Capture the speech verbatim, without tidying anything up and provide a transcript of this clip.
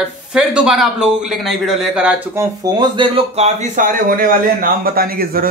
फिर दोबारा आप लोगों के लिए एक नई वीडियो लेकर आ चुका हूं। फोन्स देख लो काफी सारे होने वाले हैं, नाम बताने की जरूरत।